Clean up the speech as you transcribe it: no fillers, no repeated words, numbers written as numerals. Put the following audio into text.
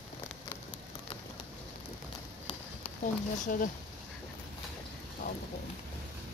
Қолым шаршады. Алды қолым.